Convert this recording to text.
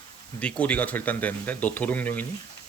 네 꼬리가 절단되는데 너 도룡뇽이니?